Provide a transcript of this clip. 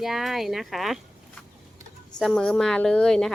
ยายนะคะ เสมอมาเลยนะคะ